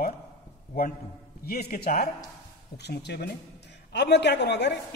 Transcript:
और 1 2, ये इसके चार उपसमुच्चय बने। अब मैं क्या करूं, अगर